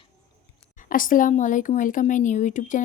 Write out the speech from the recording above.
আসসালামু আলাইকুম, welcome my new YouTube channel.